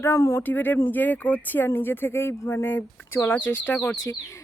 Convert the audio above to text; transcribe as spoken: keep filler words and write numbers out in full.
Motivated নিজেকে করছি আর নিজে থেকেই মানে চলার চেষ্টা করছি।